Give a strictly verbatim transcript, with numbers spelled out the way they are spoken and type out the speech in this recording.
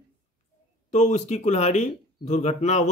तो उसकी कुल्हाड़ी दुर्घटना।